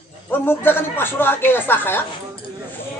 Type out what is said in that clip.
ওই মুখ দেখানি 500 টাকা কে চা খায়া।